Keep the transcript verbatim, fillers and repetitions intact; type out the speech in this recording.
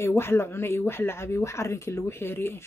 Wax la cunay iyo wax la cabay, wax arrinkii lagu xeeriyay.